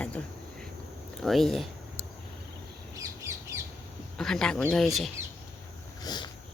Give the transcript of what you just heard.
ওই যে ওখানটা আগুন ধরেছে।